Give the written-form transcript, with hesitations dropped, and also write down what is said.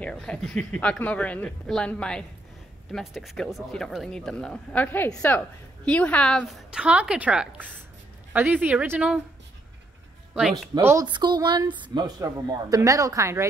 Here, okay. I'll come over and lend my domestic skills if you don't really need them though. Okay, so you have Tonka trucks. Are these the original, like old school ones? Most of them are. The metal kind, right?